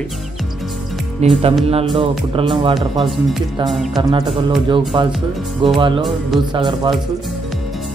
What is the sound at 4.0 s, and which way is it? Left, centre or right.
Speech, centre.